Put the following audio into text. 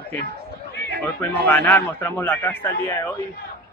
Que hoy pudimos ganar, mostramos la casta el día de hoy.